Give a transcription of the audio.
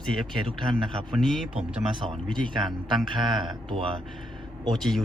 CFK ทุกท่านนะครับ วันนี้ผมจะมาสอนวิธีการตั้งค่าตัว OGUK.